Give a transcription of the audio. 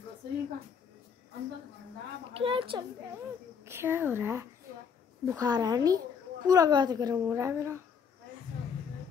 क्या चल रहा है, क्या हो रहा है? बुखार है नहीं, पूरा गात गर्म हो रहा है मेरा।